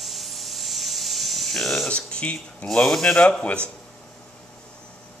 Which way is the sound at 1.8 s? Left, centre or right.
Centre.